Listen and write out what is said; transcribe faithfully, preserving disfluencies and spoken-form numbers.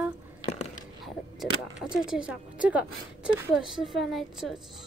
还有这个，啊，这介绍过，这个这个是放在这。